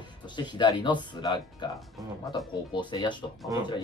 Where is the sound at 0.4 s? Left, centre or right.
Centre.